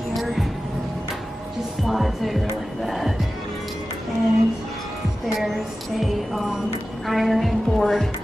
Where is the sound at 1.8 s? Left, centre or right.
Centre.